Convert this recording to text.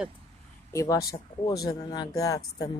И ваша кожа на ногах становится.